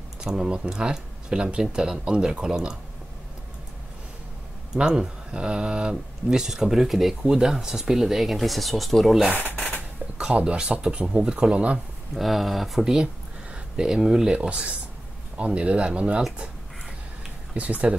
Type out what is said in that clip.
Samme måten her, så vil den printe den andre kolonna. Men hvis du skal bruke det i kode, så spiller det egentlig ikke så stor rolle hva du har satt opp som hovedkolonna, fordi det er mulig å angi det der manuelt. Hvis vi i stedet